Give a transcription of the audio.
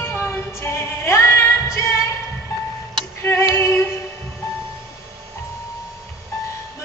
Wanted an object to crave.